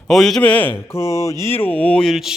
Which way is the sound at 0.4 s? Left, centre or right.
Left.